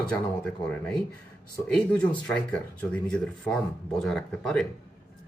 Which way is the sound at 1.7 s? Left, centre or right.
Centre.